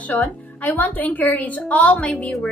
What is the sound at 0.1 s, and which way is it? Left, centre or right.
A woman's voice, left.